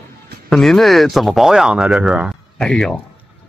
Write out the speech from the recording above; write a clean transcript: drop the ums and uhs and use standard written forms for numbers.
那您这怎么保养呢？这是？哎呦。